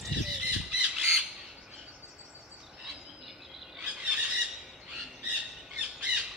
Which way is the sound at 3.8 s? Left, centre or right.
Right.